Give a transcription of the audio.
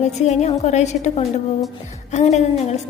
വെച്ച് കഴിഞ്ഞാൽ അവൻ കുറേശ്ശിട്ട് കൊണ്ടുപോകും. അങ്ങനെ ഞങ്ങൾ.